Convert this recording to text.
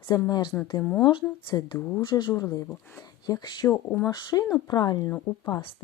Замерзнути можна, це дуже журливо. Якщо у машину пральну упасти,